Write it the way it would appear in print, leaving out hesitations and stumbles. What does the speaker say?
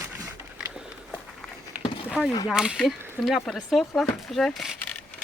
Копаю ямки, земля пересохла вже.